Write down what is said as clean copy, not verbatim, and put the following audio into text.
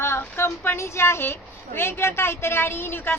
Company जी आहे वेगळं काहीतरी आणि युनिक.